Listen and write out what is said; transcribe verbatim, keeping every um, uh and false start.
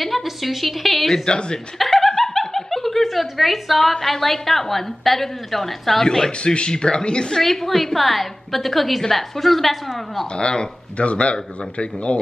Didn't have the sushi taste. It doesn't. So it's very soft. I like that one better than the donut. So I'll you like sushi brownies? three point five. But the cookie's the best. Which one's the best one of them all? I don't. It doesn't matter because I'm taking all